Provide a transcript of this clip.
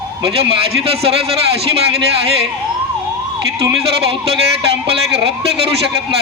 म्हणजे माझी तर सरळ सरळ अशी मागणी आहे की तुम्ही जर बौद्ध गया टेम्पल ॲक्ट रद्द करू शकत नाही.